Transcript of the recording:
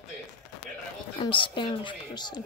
I'm a Spanish person.